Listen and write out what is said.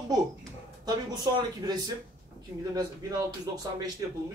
Bu. Tabii bu sonraki bir resim. Kim bilir 1695'te yapılmış.